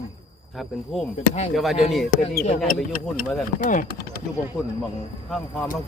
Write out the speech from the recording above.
ครับเป็นพุ่ม เป็นทาง แต่ว่าเดี๋ยวนี้เพิ่นย้ายไปอยู่พุ่นว่าซั่น เออ อยู่บงพุ่นหม่องข้างหอมข้าง